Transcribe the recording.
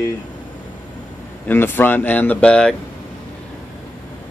In the front and the back.